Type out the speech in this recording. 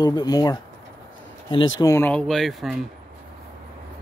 Little bit more, and it's going all the way from